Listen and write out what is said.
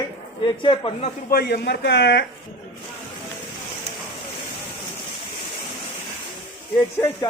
150 रुपये M mark आहे. 140.